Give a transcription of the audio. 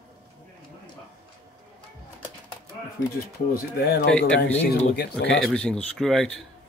If we just pause it there and I'll go round these and we'll get to the last. Every single screw out.